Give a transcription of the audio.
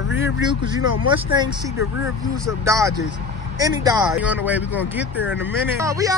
Rear view, because you know Mustangs see the rear views of Dodges. Any Dodge. On the way, we're gonna get there in a minute. We